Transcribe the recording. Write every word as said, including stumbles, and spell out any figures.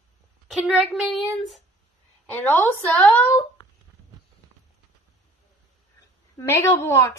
Kinder Egg Minions, and also Mega Bloks.